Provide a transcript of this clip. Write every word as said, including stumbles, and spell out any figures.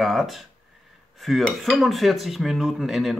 Grad für fünfundvierzig Minuten in den